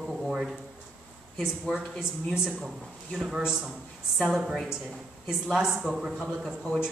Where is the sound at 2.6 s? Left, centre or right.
Centre.